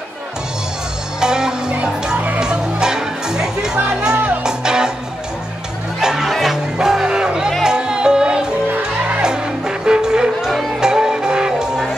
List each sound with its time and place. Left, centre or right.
1.2 s music: centre
5.9 s music: centre